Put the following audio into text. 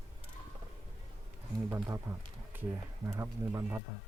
นี่บานพับหักโอเคนะครับนี่บานพับหัก